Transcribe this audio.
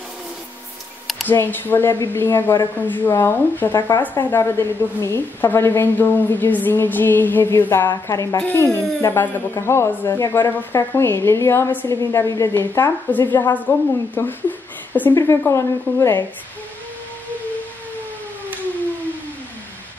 Gente, vou ler a biblinha agora com o João. Já tá quase perto da hora dele dormir. Tava ali vendo um videozinho de review da Karen Bachini, da base da Boca Rosa. E agora eu vou ficar com ele. Ele ama esse livrinho da Bíblia dele, tá? Inclusive já rasgou muito. Eu sempre venho colando ele com durex.